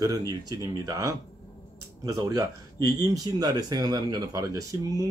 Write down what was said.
그런 일진입니다. 그래서 우리가 이 임신날에 생각나는 거는 바로 이제 신문.